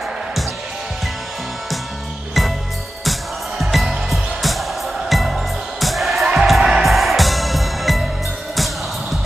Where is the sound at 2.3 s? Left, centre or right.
Centre.